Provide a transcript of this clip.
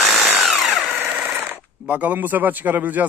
Bakalım bu sefer çıkarabileceğiz.